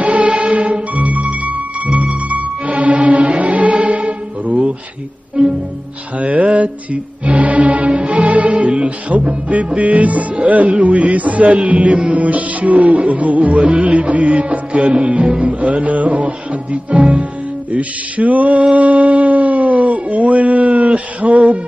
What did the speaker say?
روحي حياتي الحب بيسأل ويسلم، والشوق هو اللي بيتكلم. أنا وحدي الشوق والحب.